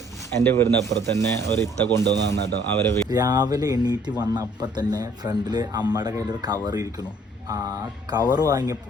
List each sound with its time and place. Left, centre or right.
0.4 s a man's voice: left
3.1 s speech: right
8.3 s speech: right